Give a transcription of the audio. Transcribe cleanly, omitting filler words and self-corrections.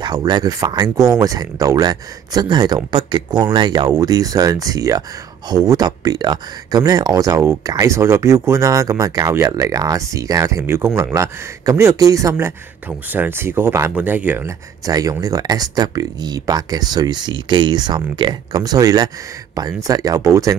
候呢，佢反光嘅程度呢，真係同北極光呢有啲相似啊，好特別啊！咁呢，我就解鎖咗錶冠啦，咁啊校日曆啊、時間有停秒功能啦。咁呢個機芯呢，同上次嗰個版本一樣呢，就係用呢個 SW200嘅瑞士機芯嘅，咁所以呢，品質有保證。